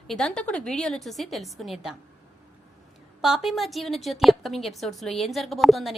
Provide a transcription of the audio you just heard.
ఇదంతా కూడా వీడియోలో చూసి తెలుసుకునేద్దాం. పాపే మా జీవన జ్యోతి అప్కమింగ్ ఎపిసోడ్స్ లో ఏం జరగబోతోందని.